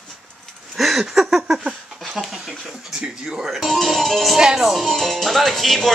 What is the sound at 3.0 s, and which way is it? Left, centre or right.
Speech, centre.